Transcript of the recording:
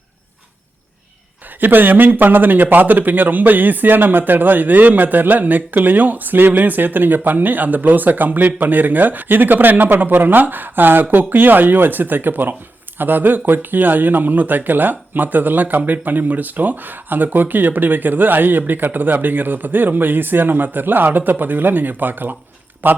இப்போ எம்மிங் பண்ணதை நீங்கள் பார்த்துருப்பீங்க. ரொம்ப ஈஸியான மெத்தட் தான். இதே மெத்தடில் நெக்குலையும் ஸ்லீவ்லையும் சேர்த்து நீங்கள் பண்ணி அந்த ப்ளவுஸை கம்ப்ளீட் பண்ணிடுங்க. இதுக்கப்புறம் என்ன பண்ண போகிறோன்னா கொக்கியும் ஐயும் வச்சு தைக்க போகிறோம். அதாவது கொக்கியும் ஐயும் நம்ம இன்னும் தைக்கலை, மற்றதெல்லாம் கம்ப்ளீட் பண்ணி முடிச்சிட்டோம். அந்த கொக்கி எப்படி வைக்கிறது, ஐ எப்படி கட்டுறது அப்படிங்கிறத பற்றி ரொம்ப ஈஸியான மெத்தடில் அடுத்த பதிவில் நீங்கள் பார்க்கலாம்.